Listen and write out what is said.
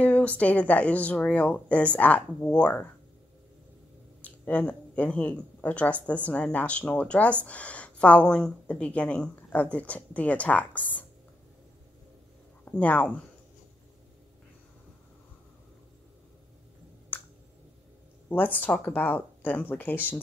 Stated that Israel is at war. And he addressed this in a national address following the beginning of the attacks. Now, let's talk about the implications.